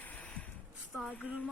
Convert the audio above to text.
Usta qırılma.